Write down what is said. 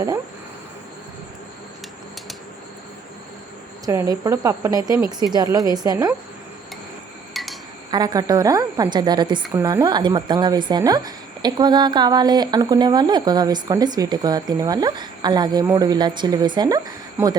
కదా. చూడండి, ఇప్పుడు పప్పునైతే మిక్సీ జార్లో వేసాను. అరకటోర పంచదార తీసుకున్నాను, అది మొత్తంగా వేసాను. ఎక్కువగా కావాలి అనుకునే వాళ్ళు ఎక్కువగా వేసుకోండి, స్వీట్ ఎక్కువగా తినేవాళ్ళు. అలాగే 3 ఇలాచీలు వేసాను. మూత.